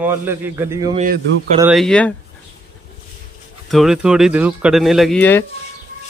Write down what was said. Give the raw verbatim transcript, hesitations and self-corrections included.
मोहल्ले की गलियों में ये धूप कड़ रही है, थोड़ी थोड़ी धूप कड़ने लगी है।